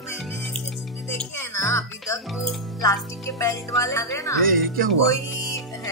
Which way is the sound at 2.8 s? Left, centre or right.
Centre.